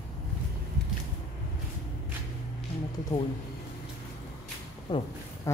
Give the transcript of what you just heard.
Nó thấy thui.